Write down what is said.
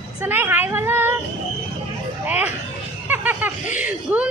Sonai high বলো। ঘুম।